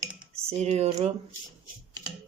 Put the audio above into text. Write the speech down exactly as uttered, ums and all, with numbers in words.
seriyorum.